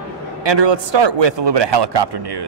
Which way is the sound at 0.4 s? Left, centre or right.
Right.